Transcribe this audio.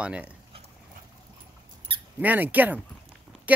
On it. Manny, get him!